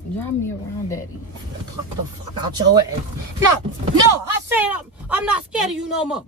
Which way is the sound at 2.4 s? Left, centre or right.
Centre.